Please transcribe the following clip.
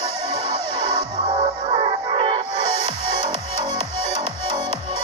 (no speech)